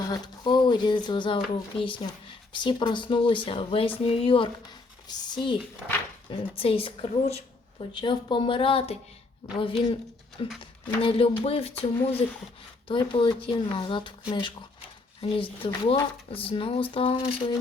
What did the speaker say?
Загадкову різдвозаврову пісню. Всі проснулися, весь Нью-Йорк, всі. Цей Скрудж почав помирати, бо він не любив цю музику. Той полетів назад в книжку. Різдво знову стало на своє.